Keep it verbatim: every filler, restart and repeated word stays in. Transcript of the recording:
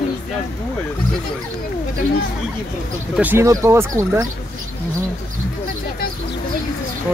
Это ж енот полоскун, да? Угу.